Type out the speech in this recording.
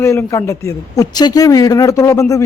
നിലയിലും കണ്ടെത്തിയത്. ഉച്ചയ്ക്ക് വീടിനടുത്തുള്ള ബന്ധു.